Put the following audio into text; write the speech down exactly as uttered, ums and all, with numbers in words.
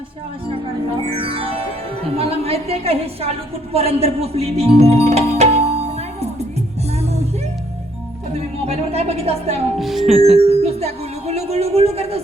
अशा अशा करता. तुम्हाला माहिती आहे का हे शालू कुठपर्यंत पोचली ती? नाही मावशी. नाही मावशी, तर तुम्ही मोबाईलवर काय बघित असता? नुसत्या गुलू गुलू गुलू गुलू करत.